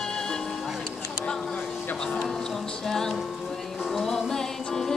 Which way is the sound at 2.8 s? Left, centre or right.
Centre.